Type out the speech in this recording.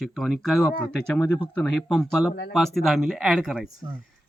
Tonic काय वापरा, त्याच्यामध्ये फक्त ना हे पंपाला 5 ते 10 मिली ॲड करायचं.